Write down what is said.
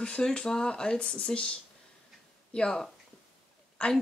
Gefüllt war, als sich ja.